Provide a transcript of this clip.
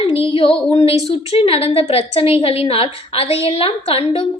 நீயோ உன்னை சுற்றி நடந்த பிரச்சனைகளினால் அதையெல்லாம் கண்டும்.